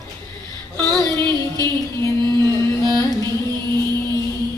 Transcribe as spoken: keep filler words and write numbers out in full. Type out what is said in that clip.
അരികിൽ നിന്ന നീ.